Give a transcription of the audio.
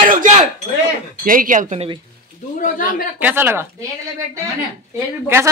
रुक जा। यही किया तूने भी। दूर हो जा मेरा। कैसा लगा? देख ले बेटे। कैसा?